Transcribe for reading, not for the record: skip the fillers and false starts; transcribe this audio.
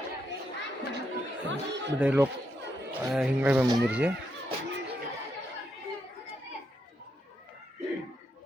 બધા લોક હિંગળાજમાં મંદિર છે.